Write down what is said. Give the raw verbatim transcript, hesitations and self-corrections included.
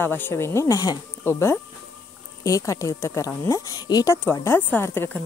අවශ්‍ය වෙන්නේ නැහැ. ඔබ ඒ කටයුත්ත කරන්න. ඊටත් වඩා සාර්ථක.